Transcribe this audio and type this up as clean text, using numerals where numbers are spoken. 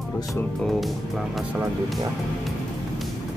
Terus untuk langkah selanjutnya.